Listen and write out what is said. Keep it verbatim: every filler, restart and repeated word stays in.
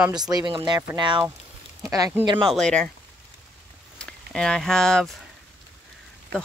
I'm just leaving them there for now, and I can get them out later. And I have the